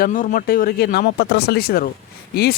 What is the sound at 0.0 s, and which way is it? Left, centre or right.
Speech, left.